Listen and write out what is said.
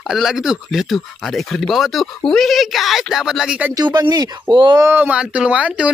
Ada lagi tuh. Lihat tuh, ada ekor di bawah tuh. Wih guys, dapat lagi ikan cupang nih. Oh, mantul mantul.